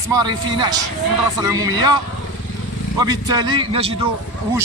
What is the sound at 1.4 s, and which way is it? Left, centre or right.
Speech, centre.